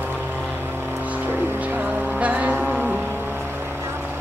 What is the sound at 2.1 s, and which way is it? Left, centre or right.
Vehicle, centre.